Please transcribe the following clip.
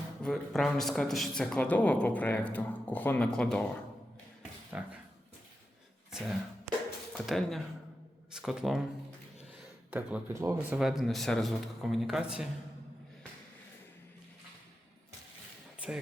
Ви правильно сказати, що це кладова по проєкту, кухонна кладова. Так. Це котельня з котлом, тепла підлога заведена, вся розводка комунікації. Це